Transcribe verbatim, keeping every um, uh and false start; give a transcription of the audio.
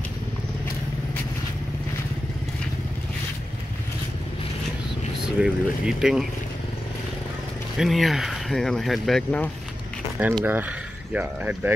So this is where we were eating. And yeah, I'm gonna head back now. And uh, yeah, head back.